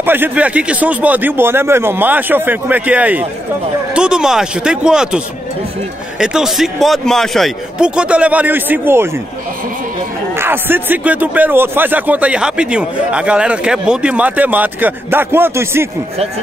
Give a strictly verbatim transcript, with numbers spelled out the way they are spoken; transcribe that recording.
Pra gente ver aqui que são os bodinhos bons, né, meu irmão? Macho ou fêmea, como é que é aí? Tudo macho. Tem quantos? Então cinco bodes macho aí. Por quanto eu levaria os cinco hoje? A cento e cinquenta um pelo outro. Faz a conta aí rapidinho. A galera que é bom de matemática. Dá quanto os cinco?